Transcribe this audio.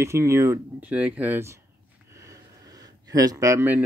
Teaching you today because Batman.